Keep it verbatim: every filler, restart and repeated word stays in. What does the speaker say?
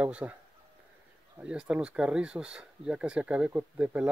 Allá están los carrizos, ya casi acabé de pelar.